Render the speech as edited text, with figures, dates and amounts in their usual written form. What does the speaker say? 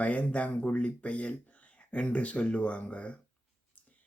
பயந்தாங்குள்ளி பயல் என்று சொல்லுவாங்க.